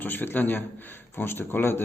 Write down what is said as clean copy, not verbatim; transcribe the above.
Oświetlenie, włącz tylko LEDy.